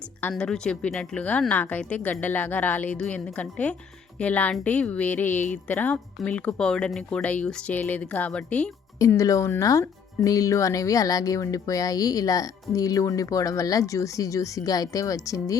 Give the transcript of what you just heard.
అందరూ చెప్పినట్లుగా నాకైతే గడ్డలాగా రాలేదు, ఎందుకంటే ఎలాంటి వేరే ఏ ఇతర మిల్క్ పౌడర్ని కూడా యూస్ చేయలేదు కాబట్టి ఇందులో ఉన్న నీళ్లు అనేవి అలాగే ఉండిపోయాయి. ఇలా నీళ్లు ఉండిపోవడం వల్ల జ్యూసీ జ్యూసీగా అయితే వచ్చింది.